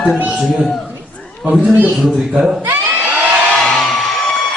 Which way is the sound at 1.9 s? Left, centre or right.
Centre.